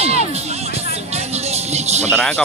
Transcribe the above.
Sementara.